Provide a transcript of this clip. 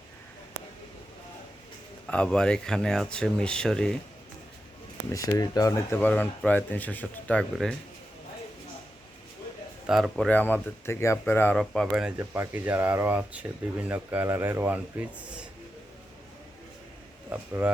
আবার এখানে আছে মিশরি, মিশরিটাও নিতে পারবেন প্রায় 370 টাকা করে। তারপরে আমাদের থেকে আপনারা আরও পাবেন এই যে পাখি যারা আরও আছে বিভিন্ন কালারের ওয়ান পিস আপনারা।